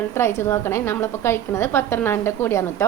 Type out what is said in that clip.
Try ചെയ്ത് നോക്കണേ. നമ്മളിപ്പോൾ കഴിക്കുന്നത് പത്തർനാന്റെ കൂടിയാണ് കേട്ടോ.